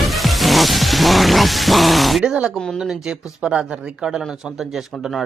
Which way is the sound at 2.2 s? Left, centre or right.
Centre.